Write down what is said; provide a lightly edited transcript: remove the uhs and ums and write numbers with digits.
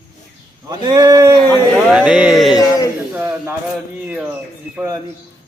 आदेश. त्याचं नारळ आणि श्रीफळ आणि.